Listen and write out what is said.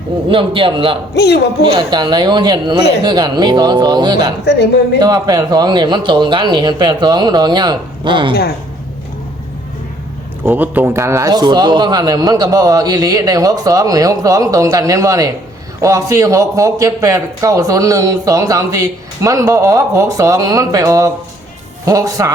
น้ำเจียมละ มีอยู่บ่ปู่ มีอาจารย์ใดของเฮ็ดมันได้คือกัน มี22คือกัน แต่ในเมืองนี่ แต่ว่า82นี่มันตรงกันนี่เห็น82มันออกยาก ยาก โอ้ มันตรงกันหลายสูตร 62 อยู่ บางหันเนี่ยมันก็บ่ออกอีหลีได้ 62นี่ 62 ตรงกันเห็นบ่นี่ ออก 46 678 901 234 มันบ่ออก 62 มันไปออก 63